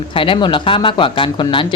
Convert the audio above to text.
ใครได้มูลค่ามากกว่ากันคนนั้นจะ